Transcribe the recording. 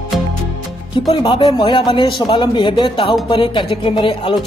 କିପରି ଭାବେ ମହିଳାମାନେ ସ୍ୱାବଲମ୍ବୀ ହେବେ, ତାହା ଉପରେ କାର୍ଯ୍ୟକ୍ରମରେ ଆଲୋଚନା।